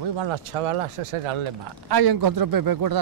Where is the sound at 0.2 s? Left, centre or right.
Right.